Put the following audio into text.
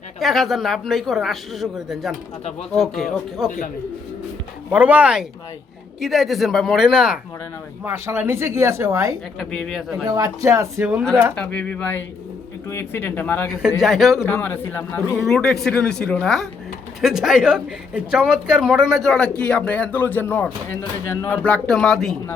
1000 না, আপনি করেন 800 করে দেন, যান। আচ্ছা, বলছেন তো ওকে ওকে ওকে। দিলামই। বড় ভাই, ভাই। কি দিতেছেন ভাই? মরে না? মরে না ভাই। মাশাআল্লাহ, নিচে কি আছে ভাই? একটা বেবি আছে ভাই। একটা বাচ্চা আছে বন্ধুরা। একটা বেবি ভাই একটু অ্যাক্সিডেন্টে মারা গেছে। যাই হোক, খামারে ছিলাম না আমি। রোড অ্যাক্সিডেন্ট ছিল না। যাই হোক, এই চমৎকার মডার্না জোড়াটা কি আপনার অ্যান্থোলজি নর? ইন্দোনেশিয়ান নর। আর ব্ল্যাকটা মাদি। না।